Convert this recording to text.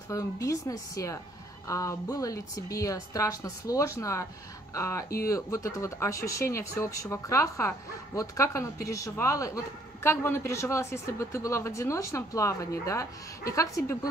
Твоем бизнесе было ли тебе страшно, сложно, и вот это вот ощущение всеобщего краха, вот как оно переживало, вот как бы оно переживалось, если бы ты была в одиночном плавании, да, и как тебе было